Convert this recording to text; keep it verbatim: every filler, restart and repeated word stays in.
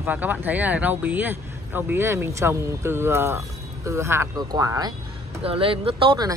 Và các bạn thấy là rau bí này, rau bí này mình trồng từ từ hạt của quả đấy, giờ lên rất tốt rồi này.